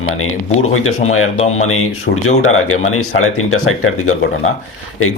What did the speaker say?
মানে ভোর হইতে সময় একদম মানে সূর্য উঠার আগে, মানে 3:30 4টার দিকের ঘটনা। এই।